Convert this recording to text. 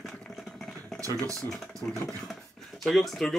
저격수 돌격병. 저격수 돌격.